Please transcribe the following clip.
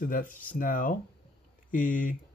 So that's now a